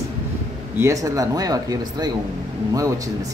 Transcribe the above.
Y esa es la nueva que yo les traigo, un nuevo chismecito.